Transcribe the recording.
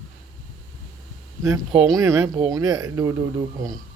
นะผงเห็นไหมผงเนี่ยดูผง